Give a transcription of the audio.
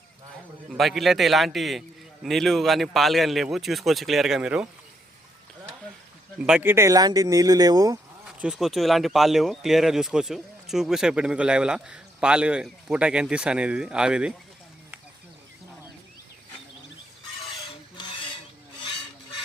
బకెట్లు అయితే ఎలాంటి నీళ్ళు కానీ పాలు కానీ లేవు, చూసుకోవచ్చు క్లియర్గా మీరు. బకెట్ ఎలాంటి నీళ్ళు లేవు, చూసుకోవచ్చు. ఎలాంటి పాలు లేవు, క్లియర్గా చూసుకోవచ్చు. చూపిస్తే ఇప్పుడు మీకు లైవ్లో పాలు పూటకి ఎంత ఇస్తా అనేది ఆవిది.